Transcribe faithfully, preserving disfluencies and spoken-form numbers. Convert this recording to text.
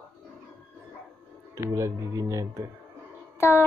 Tuh lihat giginya itu.